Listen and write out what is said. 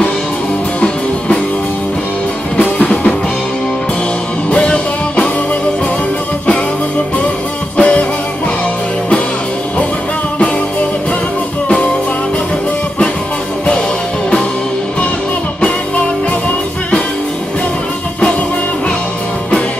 Way 500 where the sun never shines, there's some folks some say high say mine. Hope they come out for the general store, buy buckets of paint, a box of 44. Box from a burn box, got one seat, yelling out the troubles and Hamilton.